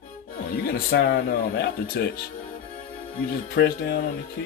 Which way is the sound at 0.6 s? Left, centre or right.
Left.